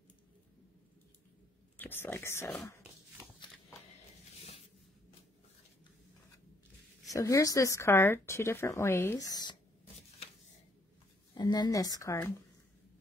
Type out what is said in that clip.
Just like so. So here's this card, two different ways. And then this card.